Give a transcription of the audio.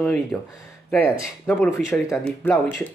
Nuovo video. Ragazzi, dopo l'ufficialità di Vlahovic.